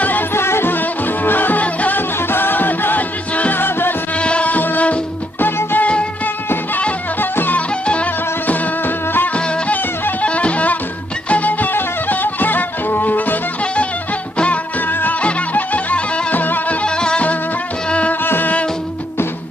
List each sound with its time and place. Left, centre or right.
0.3 s music: left
2.0 s music: left
4.2 s music: left
5.4 s music: left
7.8 s music: left
8.8 s music: left
9.3 s music: left
14.9 s music: left
15.2 s music: left
16.8 s music: centre
18.2 s music: left